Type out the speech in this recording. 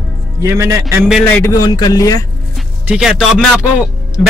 ये मैंने ambient light भी ऑन कर ली है, ठीक है। तो अब मैं आपको।